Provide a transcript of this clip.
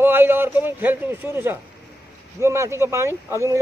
अब अहिले अर्को पनि खेल सुरु छ। यो माथिको पानी अघि मैले।